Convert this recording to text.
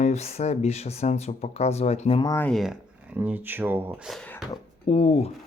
Все, більше сенсу показувати немає нічого. У